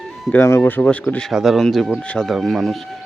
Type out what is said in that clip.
গ্রামে বসবাস করি, সাধারণ জীবন, সাধারণ মানুষ।